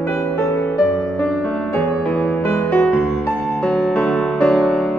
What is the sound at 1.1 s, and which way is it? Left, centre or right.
Music, centre.